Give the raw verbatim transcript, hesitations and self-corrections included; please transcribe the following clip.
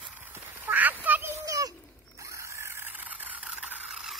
பார்க்காதீங்க.